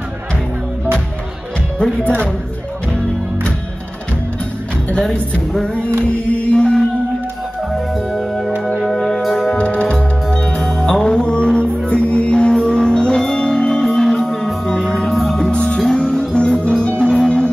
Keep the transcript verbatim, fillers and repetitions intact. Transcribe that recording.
Break it down. And that is tonight. I wanna feel love. It's true.